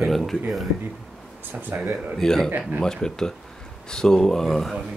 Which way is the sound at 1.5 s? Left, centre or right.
Right.